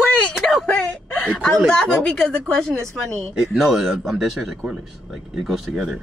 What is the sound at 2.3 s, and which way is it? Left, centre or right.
Speech, centre.